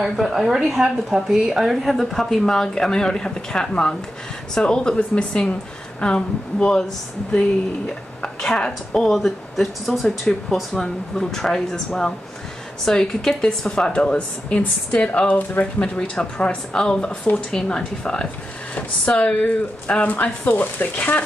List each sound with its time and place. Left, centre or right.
0.2 s speech: centre
8.4 s speech: centre
9.1 s speech: centre; by 15.4 s left
15.6 s speech: centre
18.8 s speech: left